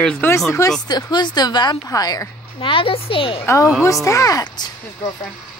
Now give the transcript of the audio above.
Who's the vampire? Madison. Oh, who's that? His girlfriend.